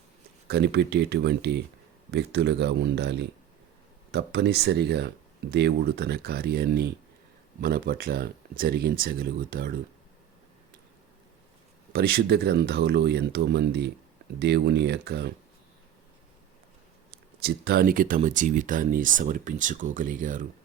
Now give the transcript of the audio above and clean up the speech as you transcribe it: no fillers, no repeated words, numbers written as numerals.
కనిపెట్టేటువంటి వ్యక్తులుగా ఉండాలి. తప్పనిసరిగా దేవుడు తన కార్యాన్ని మన పట్ల జరిగించగలుగుతాడు. పరిశుద్ధ గ్రంథంలో ఎంతోమంది దేవుని యొక్క చిత్తానికి తమ జీవితాన్ని సమర్పించుకోగలిగారు.